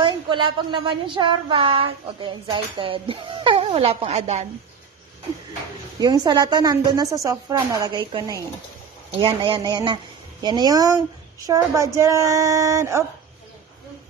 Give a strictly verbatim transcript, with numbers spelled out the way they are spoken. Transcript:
Wala pang laman yung shorba. Okay, excited. Wala pang adan. Yung salata nandun na sa sofra, nalagay ko na eh. Ayan, ayan, ayan na. Yan na yung shorba dyan. Up.